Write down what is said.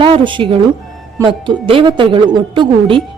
ಋಷಿಗಳು ಮತ್ತು ದೇವತೆಗಳು ಒಟ್ಟುಗೂಡಿ.